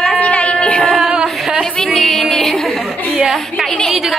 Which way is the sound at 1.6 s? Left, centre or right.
Centre.